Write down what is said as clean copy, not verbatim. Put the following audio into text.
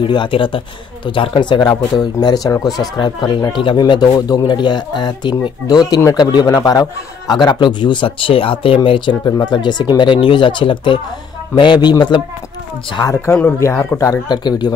Video आती रहता है। तो झारखंड से अगर आप हो तो मेरे चैनल को सब्सक्राइब कर लेना, ठीक है। अभी मैं दो मिनट या 2-3 मिनट का वीडियो बना पा रहा हूँ। अगर आप लोग व्यूज़ अच्छे आते हैं मेरे चैनल पर, मतलब जैसे कि मेरे न्यूज़ अच्छे लगते हैं, मैं भी मतलब झारखंड और बिहार को टारगेट करके वीडियो।